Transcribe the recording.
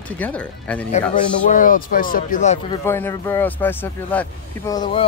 Together. And then you Everybody in the world, spice up your life. Everybody in every borough, spice up your life. People of the world.